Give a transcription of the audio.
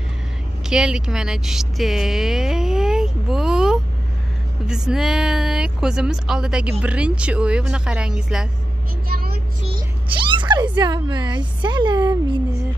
Keldik, mana tushdik. Bu bizni ko'zimiz oldidagi birinchi uy. Buni qarangizlar. Cheese qilasanmi? Salam meni.